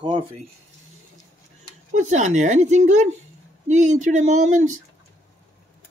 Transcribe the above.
Coffee. What's on there? Anything good? You eating through them almonds?